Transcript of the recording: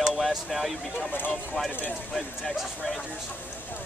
West now. You'll be coming home quite a bit to play the Texas Rangers.